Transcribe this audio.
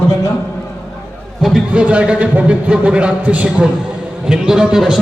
করবেন না। পবিত্র জায়গাকে পবিত্র করে রাখতে শিখুন। হিন্দুরা তো।